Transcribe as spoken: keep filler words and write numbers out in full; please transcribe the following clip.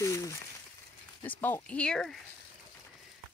To this bolt here.